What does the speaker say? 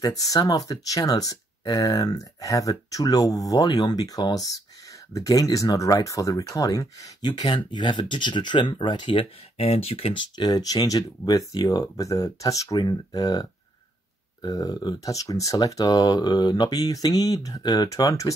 That some of the channels have a too low volume because the gain is not right for the recording, you have a digital trim right here, and you can change it with a touchscreen selector knobby thingy, turn twist.